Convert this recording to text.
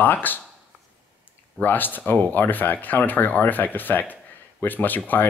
Box, Rust, oh, artifact, counter target artifact effect, which must require